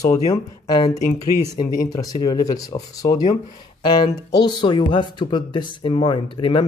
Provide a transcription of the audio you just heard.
Sodium and increase in the intracellular levels of sodium. And also you have to put this in mind. Remember.